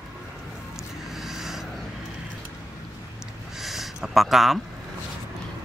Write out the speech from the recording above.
Paka aam.